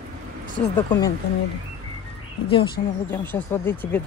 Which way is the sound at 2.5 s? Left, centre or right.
Centre.